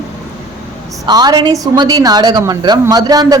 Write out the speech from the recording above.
ஆரணி சுமதி நாடக மன்றம், மதுராந்தகம்.